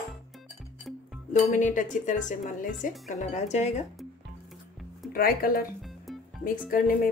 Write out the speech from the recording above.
2 minute अच्छी तरह से मलने से कलर आ जाएगा। Dry colour mix करने में।